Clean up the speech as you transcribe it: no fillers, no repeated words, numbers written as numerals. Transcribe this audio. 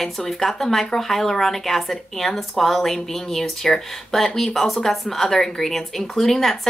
And so we've got the microhyaluronic acid and the squalane being used here, but we've also got some other ingredients, including that